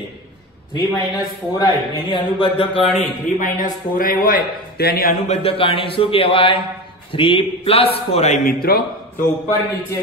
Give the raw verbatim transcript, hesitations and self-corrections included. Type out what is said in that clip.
Three minus four I any અનુબદ્ધ Karni, three minus four I હોય તો એની અનુબદ્ધ કરણી શું કહેવાય? Three plus four I મિત્રો. તો ઉપર નીચે.